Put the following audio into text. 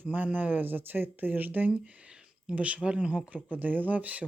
У мене за цей тиждень вишивального крокодила всього.